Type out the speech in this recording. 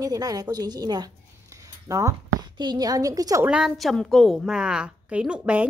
Như thế này này cô chú anh chị nè. Đó, thì những cái chậu lan trầm cổ mà cái nụ bé.